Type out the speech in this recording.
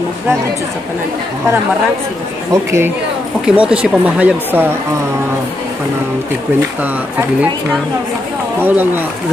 Grabe jud sa tanan para ma-rank sila sa tanan. Okay, mao to siya pamahayag sa panang tigkwenta tabulator. Mao lang nga.